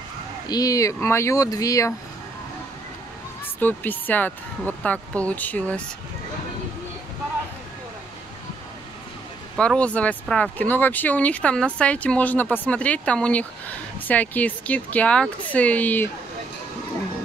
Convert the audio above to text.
И мое 2 150. Вот так получилось. По розовой справке. Но вообще у них там на сайте можно посмотреть, там у них всякие скидки, акции. И